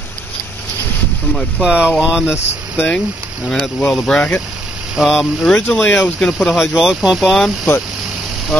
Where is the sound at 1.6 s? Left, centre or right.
Centre.